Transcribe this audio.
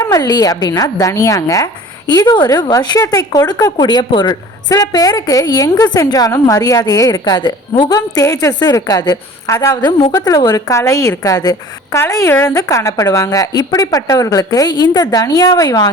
மல்லி அப்படின்னா தனியாங்க. இது ஒரு வசியத்தை கொடுக்கக்கூடிய பொருள். சில பேருக்கு எங்கு சென்றாலும் மரியாதையே இருக்காது, முகம் தேஜஸ் இருக்காது, அதாவது முகத்துல ஒரு கலை இருக்காது, கலை இழந்து காணப்படுவாங்க. இப்படிப்பட்டவர்களுக்கு இந்த தனியாவை வாங்கி